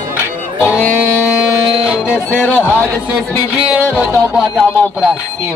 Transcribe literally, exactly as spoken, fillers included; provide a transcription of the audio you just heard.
E terceiro round, vocês pediram, então bota a mão pra cima.